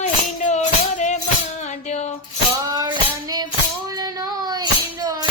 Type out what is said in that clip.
હિંડોળો રે બાંધ્યો. ફળ અને ફૂલનો હિંડોળો.